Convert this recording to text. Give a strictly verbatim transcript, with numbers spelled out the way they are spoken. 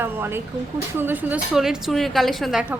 আসসালামু আলাইকুম। খুব সুন্দর সুন্দর সলিড চুড়ির কালেকশন দেখাবো।